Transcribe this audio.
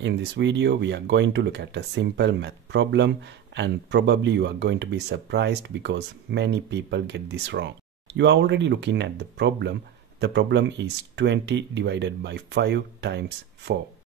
In this video, we are going to look at a simple math problem, and probably you are going to be surprised because many people get this wrong. You are already looking at the problem. The problem is 20 divided by 5 times 4.